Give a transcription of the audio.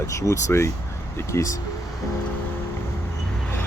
Живуть свої якісь.